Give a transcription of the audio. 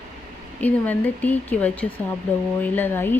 இது வந்து டீக்கு வச்சு சாப்பிடவோ இல்லை ரைஸ்.